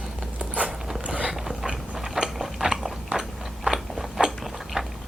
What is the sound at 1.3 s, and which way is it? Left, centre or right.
Biting, centre.